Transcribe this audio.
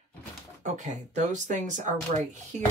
Okay, those things are right here.